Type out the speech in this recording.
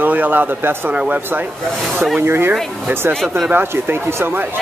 Only allow the best on our website. So when you're here, it says something about you. Thank you so much.